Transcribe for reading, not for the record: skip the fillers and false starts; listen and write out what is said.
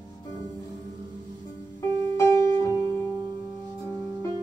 (no speech)